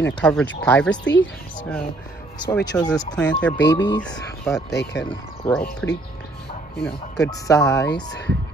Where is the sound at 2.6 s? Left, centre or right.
Centre.